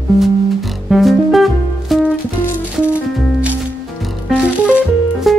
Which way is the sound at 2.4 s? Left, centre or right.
Left.